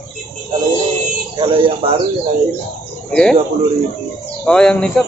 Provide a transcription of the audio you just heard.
Kalau ini, kalau yang baru ya kayak ini. Nggih. 20.000. Oh, yang nika.